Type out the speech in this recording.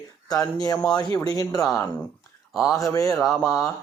தன்யமாகி விடுகின்றான். ஆகவே ராமா,